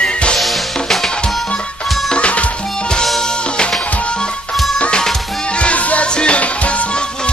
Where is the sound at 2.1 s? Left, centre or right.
Left.